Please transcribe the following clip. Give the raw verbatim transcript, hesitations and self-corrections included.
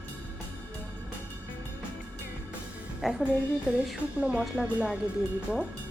এখন এর ভিতরে শুকনো মশলাগুলো আগে দিয়ে দিব।